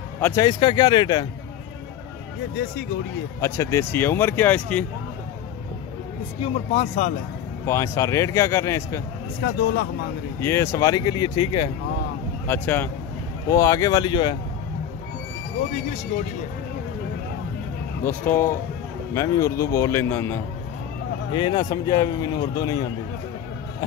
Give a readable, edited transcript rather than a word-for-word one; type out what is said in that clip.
अच्छा, इसका क्या रेट है? ये देसी घोड़ी है। अच्छा, देसी है। उम्र क्या है इसकी? इसकी उम्र 5 साल है। 5 साल। रेट क्या कर रहे हैं इसका? इसका 2 लाख मांग रहे हैं। ये सवारी के लिए ठीक है? हाँ। अच्छा, वो आगे वाली जो है? वो भी इंग्लिश घोड़ी है। दोस्तों, मैं भी उर्दू बोल लेना ना, ये ना समझा भी मैंने उर्दू नहीं आती।